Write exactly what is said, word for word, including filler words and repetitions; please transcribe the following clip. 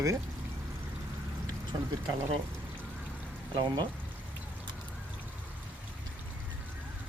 ఇది చూడండి, దీని కలరు ఎలా ఉందో.